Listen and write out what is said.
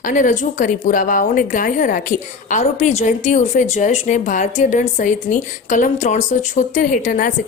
અને રજૂ કરી પુરાવાઓને ગ્રાહ્ય રાખી આરોપી જયંતિ ઉર્ફે જયેશને ભારતીય દંડ સહિતની કલમ 376 હેઠળના.